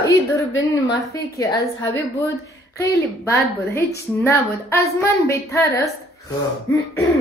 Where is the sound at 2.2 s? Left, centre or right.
Centre.